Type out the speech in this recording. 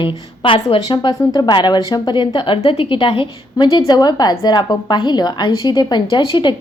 5 वर्षांपासून तर 12 वर्षांपर्यंत अर्ध तिकीट आहे. म्हणजे जवळपास जर आपण पाहिलं 80 ते 85%